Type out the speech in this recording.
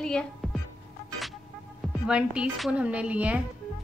लिया 1 टीस्पून हमने लिए हैं।